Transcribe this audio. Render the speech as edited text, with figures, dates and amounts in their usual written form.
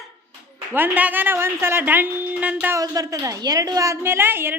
ಒಂದಾಗನ ಒಂದ್ಸಲ ಡಣ್ ಅಂತ ಆವಾಜ್ ಬರ್ತದ. ಎರಡು ಆದ್ಮೇಲೆ ಎರಡು.